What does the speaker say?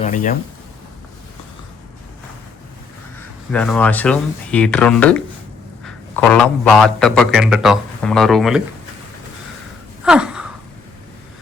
കാണിക്കാം. ഇതാണ് വാഷ്റൂം. ഹീറ്ററുണ്ട്, കൊള്ളാം. ബാത്തപ്പൊക്കെ ഉണ്ട് കേട്ടോ നമ്മുടെ റൂമിൽ.